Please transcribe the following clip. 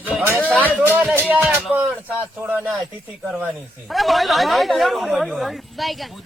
હવે સાથ છોડવા નહીં આયા, પણ સાથ છોડવાને આ તિથિ કરવાની છે.